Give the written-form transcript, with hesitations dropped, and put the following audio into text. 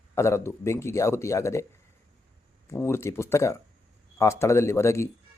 ಅದರದ್ದು ಬೆಂಕಿಗೆ ಆಹುತಿಯಾಗದೆ ಪೂರ್ತಿ ಪುಸ್ತಕ ಆ ಸ್ಥಳದಲ್ಲಿ ಒದಗಿ.